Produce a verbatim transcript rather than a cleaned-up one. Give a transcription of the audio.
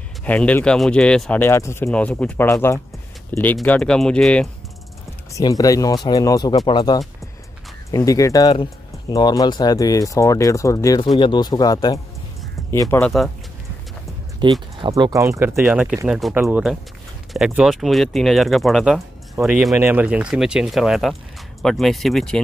Handle का मुझे साढ़े आठ सौ से नौ सौ कुछ पड़ा था। लेग गार्ड का मुझे सेम प्राइस नौ साढ़े नौ सौ का पड़ा था। इंडिकेटर नॉर्मल शायद ये सौ डेढ़ सौ डेढ़ सौ या दो सौ का आता है, ये पड़ा था। ठीक, आप लोग काउंट करते जाना कितना टोटल हो रहा है। एग्जॉस्ट मुझे तीन हज़ार का पड़ा था और ये मैंने इमरजेंसी में चेंज करवाया था, बट मैं इसे भी चेंज।